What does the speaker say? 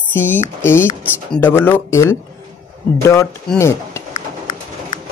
school.net।